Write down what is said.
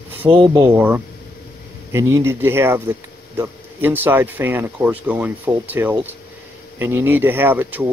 Full bore, and you need to have the inside fan, of course, going full tilt, and you need to have it to